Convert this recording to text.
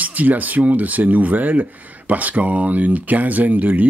Distillation de ces nouvelles, parce qu'en une quinzaine de